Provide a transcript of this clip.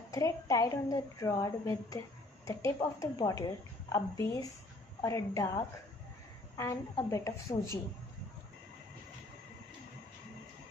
Thread tied on the rod with the tip of the bottle, a base or a dark and a bit of suji.